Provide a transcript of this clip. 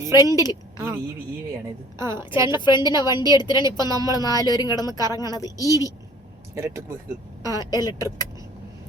ഫ്രണ്ടിൽ. ആ, ചേട്ടന്റെ ഫ്രണ്ടിനെ വണ്ടി എടുത്തിട്ടാണ് ഇപ്പം നമ്മൾ നാലുപേരും കിടന്ന് കറങ്ങണത്. EV. Electric vehicle. ആ, ഇലക്ട്രിക്.